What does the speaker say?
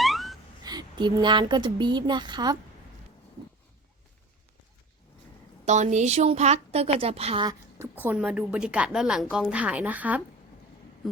ทีมงานก็จะบีบนะครับ ตอนนี้ช่วงพักเตอร์ก็จะพาทุกคนมาดูบรรยากาศด้านหลังกองถ่ายนะครับ